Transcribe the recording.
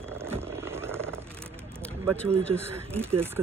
I'm about to really just eat this.